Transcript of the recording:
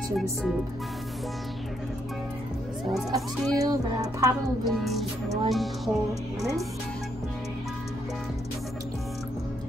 To the soup. So it's up to you, but I'll probably use one whole lemon.